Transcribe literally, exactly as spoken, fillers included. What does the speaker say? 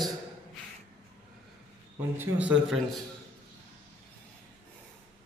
మంచిగా వస్తుంది ఫ్రెండ్స్.